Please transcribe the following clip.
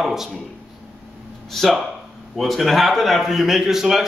Smoothie. So, what's going to happen after you make your selection?